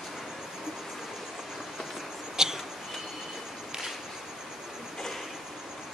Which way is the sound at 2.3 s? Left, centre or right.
Centre.